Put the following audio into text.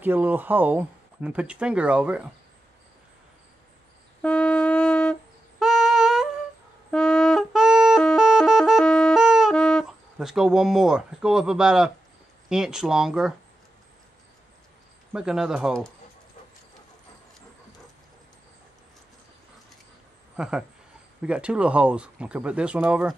Get a little hole and then put your finger over it. Let's go one more. Let's go up about an inch longer. Make another hole. We got two little holes. Okay, put this one over.